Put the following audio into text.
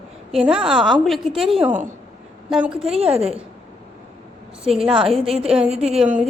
ஏன்னா அவங்களுக்கு தெரியும், நமக்கு தெரியாது. சரிங்களா? இது இது இது இது.